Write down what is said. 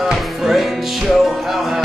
Not afraid to show how.